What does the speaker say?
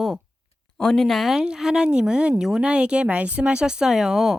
어느 날 하나님은 요나에게 말씀하셨어요.